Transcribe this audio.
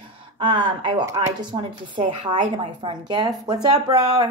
I just wanted to say hi to my friend Giff. What's up, bro? I